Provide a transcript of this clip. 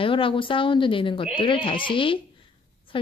라고 사운드 내는 것들을 다시.